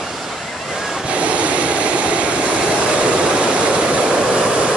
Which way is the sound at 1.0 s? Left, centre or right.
Right.